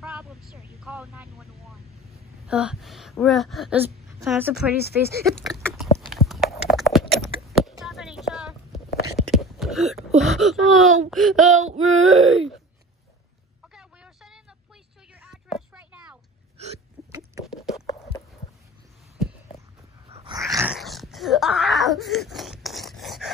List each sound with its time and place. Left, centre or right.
0.0 s vehicle: centre
2.4 s speech: centre
5.9 s horse: centre
7.4 s a sound: centre
11.1 s speech: centre
11.5 s female singing: right
12.1 s speech: centre
13.7 s a sound: centre
20.1 s dog: centre
20.5 s dog: centre